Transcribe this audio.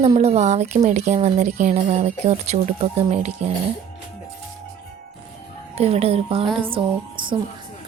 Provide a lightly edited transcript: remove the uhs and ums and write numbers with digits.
നമ്മൾ വാവയ്ക്ക് മേടിക്കാൻ വന്നിരിക്കുകയാണ്. വാവയ്ക്ക് കുറച്ച് ഉടുപ്പൊക്കെ മേടിക്കുകയാണ്. അപ്പോൾ ഇവിടെ ഒരുപാട് സോക്സും.